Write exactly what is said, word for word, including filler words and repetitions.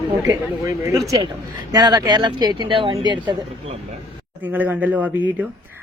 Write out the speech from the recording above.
Okay, തീർച്ചയായിട്ടും ഞാനതാ കേരള സ്റ്റേറ്റിന്റെ വണ്ടി എടുത്തത്. നിങ്ങൾ കണ്ടല്ലോ ആ വീഡിയോ.